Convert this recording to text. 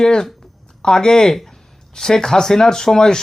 আগে শেখ হাসিনার সময়।